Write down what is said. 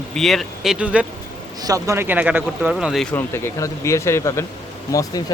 বিয়ের A to Z সব ধরনের কেনাকাটা করতে পারবেন আমাদের এই শোরুম থেকে। এখানে হচ্ছে বিয়ের শাড়ি পাবেন, মসলিন।